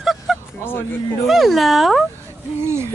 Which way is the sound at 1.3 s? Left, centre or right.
Centre.